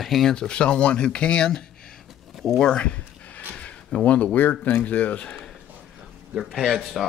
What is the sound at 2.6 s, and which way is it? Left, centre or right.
Speech, centre.